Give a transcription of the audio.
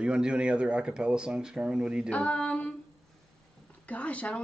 You want to do any other a cappella songs, Carmyn? What do you do? Gosh, I don't